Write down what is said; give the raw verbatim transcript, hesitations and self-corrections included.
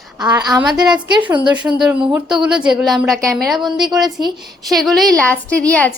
আর আমাদের আজকের সুন্দর সুন্দর মুহূর্তগুলো যেগুলো আমরা ক্যামেরা বন্দি করেছি, সেগুলোই লাস্টে দিয়ে আজকে।